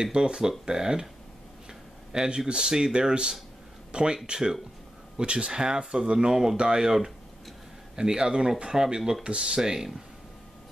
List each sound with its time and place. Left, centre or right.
0.0 s speech: centre
9.2 s speech: right